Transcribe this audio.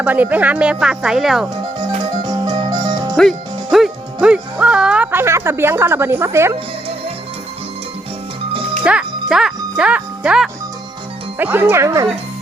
บัดนี้ไปหาแม่ฟ้าใสแล้ว เฮ้ยเฮ้ยเฮ้ยโอ้ไปหาเสบียงเขาและบัดนี้พ่อเสม เจ้าเจ้าเจ้าเจ้า ไปกินหยังนั่น